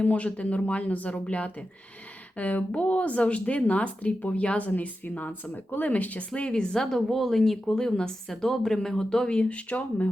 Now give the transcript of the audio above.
Можете нормально заробляти. Бо завжди настрій пов'язаний з фінансами. Коли ми щасливі, задоволені, коли в нас все добре, ми готові, що? Ми